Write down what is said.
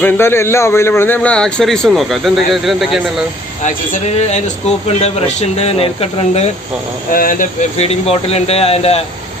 അപ്പൊ എന്തായാലും എല്ലാം അവൈലബിൾ ആണ്. നമ്മളെ ആക്സറീസും നോക്കാം. ഇതെന്തൊക്കെയാ, ഇതിലെന്തൊക്കെയാണുള്ളത്? ആക്സസറി അതിന്റെ സ്കൂപ്പ് ഉണ്ട്, ബ്രഷ് ഉണ്ട്, നെയിൽ കട്ടർ ഉണ്ട്, അതിന്റെ ഫീഡിങ് ബോട്ടിലുണ്ട്, അതിന്റെ.